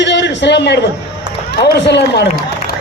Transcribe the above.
ಅವ್ರಿಗೆ ಸಲಾಮ್ ಮಾಡ್ಬೇಕು, ಅವ್ರು ಸಲಾಮ್ ಮಾಡ್ಬೇಕು.